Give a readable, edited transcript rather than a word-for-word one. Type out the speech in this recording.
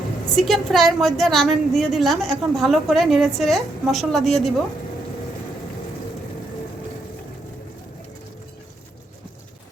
Chicken ফ্রাইয়ের মধ্যে ramen দিয়ে দিলাম। এখন ভালো করে নেড়েচেড়ে মশলা দিয়ে দিব।